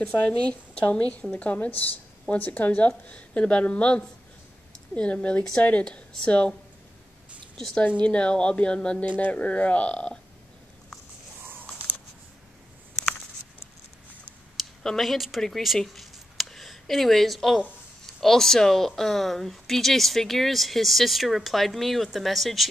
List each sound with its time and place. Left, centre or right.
0.2 s a woman's voice: left
5.9 s speech: centre
7.5 s a woman's voice: centre
8.0 s speech: left
9.1 s speech: left
14.6 s speech: centre
15.6 s a sound: centre
18.0 s speech: centre